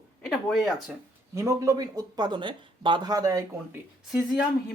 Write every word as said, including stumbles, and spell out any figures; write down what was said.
এটা বইয়ে আছে। হিমোগ্লোবিন উৎপাদনে বাধা দেয় কোনটি? সিজিয়াম।